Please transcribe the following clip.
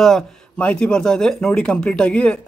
ಮಾಹಿತಿ ಬರ್ತಾ ಇದೆ ನೋಡಿ ಕಂಪ್ಲೀಟಾಗಿ.